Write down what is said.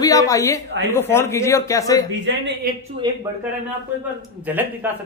भी आप आइए, उनको फोन कीजिए। और कैसे डिजाइन एक टू एक बढ़कर है, मैं आपको एक बार झलक दिखा सकता।